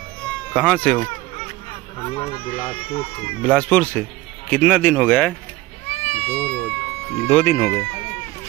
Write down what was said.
कहाँ से हो? हम लोग बिलासपुर से। बिलासपुर से। कितना दिन हो गया है? 2 रोज। 2 दिन हो गए।